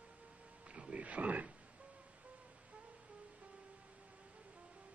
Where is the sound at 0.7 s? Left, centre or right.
Right.